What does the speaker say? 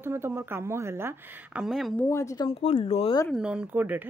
ପ୍ରଥମେ ତମର କାମ ହେଲା, ମୁଁ ଆଜି ତମକୁ ଲୋୟର ନନ୍ କୋଡେଡ଼।